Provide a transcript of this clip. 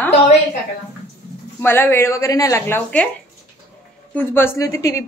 Towel काकाला. मला वेळ वगैरे नाही लागला. ओके, तूच बसली होती टीव्ही.